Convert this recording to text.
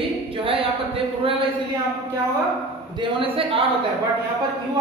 जो है यहाँ पर दे प्लूरल है, इसीलिए यहाँ पर क्या होगा, दे होने से आर होता है, बट यहाँ पर यू।